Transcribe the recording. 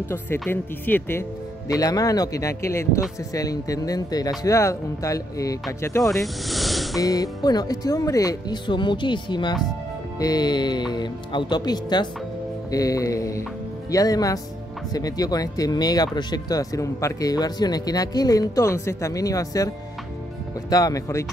1977, de la mano que en aquel entonces era el intendente de la ciudad, un tal Cacciatore. Bueno, este hombre hizo muchísimas autopistas y además se metió con este mega proyecto de hacer un parque de diversiones que en aquel entonces también iba a ser, o estaba mejor dicho,